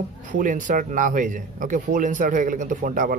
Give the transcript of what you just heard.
ফুল insert না হয়ে যায়। ওকে, ফুল ইনসার্ট হয়ে গেলে কিন্তু ফোনটা আবার